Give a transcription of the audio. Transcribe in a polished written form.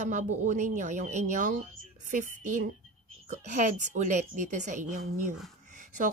Mabuo ninyo yung inyong 15 heads ulit dito sa inyong new. So,